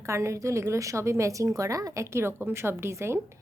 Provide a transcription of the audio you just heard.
কানের দুল এগুলো সবই ম্যাচিং করা, একই রকম সব ডিজাইন।